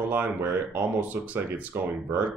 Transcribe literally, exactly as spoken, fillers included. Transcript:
Line where it almost looks like it's going vertical.